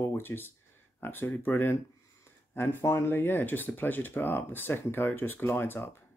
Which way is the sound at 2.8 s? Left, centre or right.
Left.